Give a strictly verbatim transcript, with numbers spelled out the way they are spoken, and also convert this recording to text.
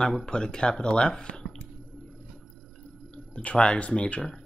I would put a capital F, the triad is major.